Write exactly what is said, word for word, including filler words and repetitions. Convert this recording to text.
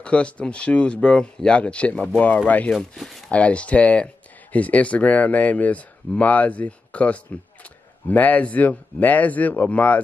Custom shoes, bro. Y'all can check my boy right here. I got his tag. His Instagram name is Mozzie Custom. Massive, Massive or Mozzie.